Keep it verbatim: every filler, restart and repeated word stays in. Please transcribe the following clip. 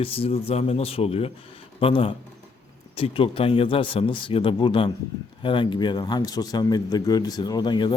Ücretsiz yıldızname nasıl oluyor? Bana TikTok'tan yazarsanız ya da buradan herhangi bir yerden, hangi sosyal medyada gördüyseniz oradan yazarsanız.